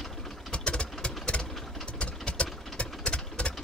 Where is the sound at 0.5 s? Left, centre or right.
Left.